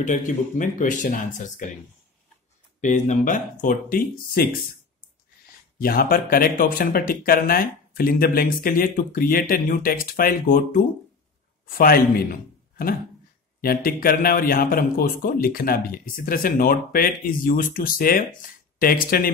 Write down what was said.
Computer की book में question answers करेंगे। पेज नंबर 46, यहाँ पर करेक्ट ऑप्शन पर टिक करना है fill in the blanks के लिए। To create a new text file go to file menu, है ना, यहाँ टिक करना है और यहाँ पर हमको उसको लिखना भी है। इसी तरह से notepad is use to save text and।